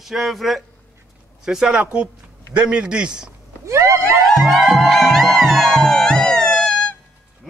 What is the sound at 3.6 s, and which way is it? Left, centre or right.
Speech, right.